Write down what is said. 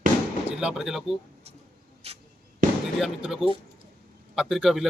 జిల్లా ప్రజలకు, మీడియా మిత్రులకు, పత్రికా.